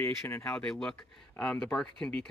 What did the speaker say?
And how they look. The bark can be